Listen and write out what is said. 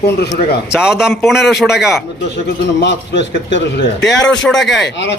1500 টাকা। চাওয়া দাম 1500 টাকা। আপনার দর্শকের জন্য মাত্র আজকে 1300 টাকা। 1300 টাকায়। আর।